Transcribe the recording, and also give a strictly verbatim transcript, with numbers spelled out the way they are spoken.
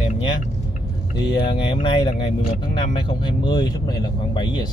Em nhé. Thì ngày hôm nay là ngày mười một tháng năm hai không hai không, lúc này là khoảng bảy giờ.